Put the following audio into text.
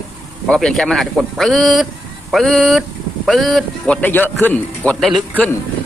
พอเราเปลี่ยน cam มันอาจจะกดปื๊ดปื๊ดปื๊ดกดได้เยอะขึ้น กดได้ลึกขึ้น